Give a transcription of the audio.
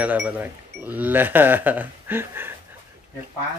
Sahabat Trek. Lah.